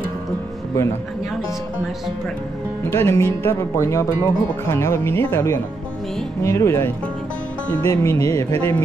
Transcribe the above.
เบอร์นะ แต่ในมีแต่ปล่อยเงาไปมองหัวขันนะแบบมีนี่แต่เรื่องนะ มี นี่รู้ใจ ได้มีนี่เพได้มี。